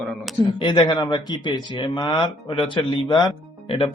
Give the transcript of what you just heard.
করানো হয়েছে। এই দেখেন আমরা কি পেয়েছি, মার ওটা হচ্ছে লিভার, এটা।